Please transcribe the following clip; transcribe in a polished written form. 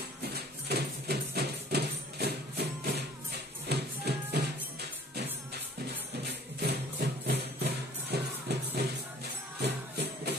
(no speech)